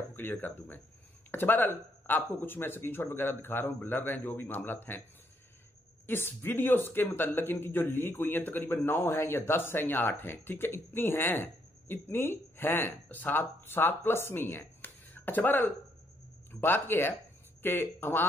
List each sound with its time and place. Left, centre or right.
0.1 s speech: left
6.0 s speech: left
14.8 s a sound: left
16.6 s speech: left